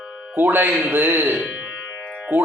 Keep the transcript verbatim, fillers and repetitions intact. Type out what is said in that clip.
குடைந்து.